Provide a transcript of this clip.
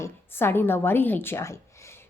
साडी नऊवारी घ्यायची आहे.